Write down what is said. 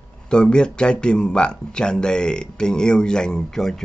Tôi biết trái tim bạn tràn đầy tình yêu dành cho Chúa.